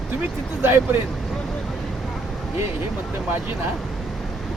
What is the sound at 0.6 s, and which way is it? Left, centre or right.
Speech, right.